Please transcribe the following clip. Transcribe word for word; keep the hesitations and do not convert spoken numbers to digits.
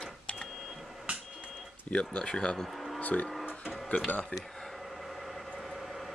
Yep, that should happen. Sweet. Gaddafi.